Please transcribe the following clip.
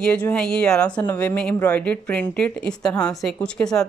ये जो है ये 1190 में एम्ब्रॉयडर्ड प्रिंटेड इस तरह से, कुछ के साथ।